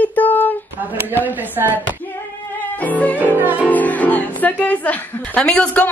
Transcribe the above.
Ah, pero ya va a empezar. Saca esa. Amigos, ¿cómo?